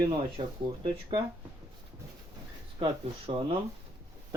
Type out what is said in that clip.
Жіноча курточка з капюшоном.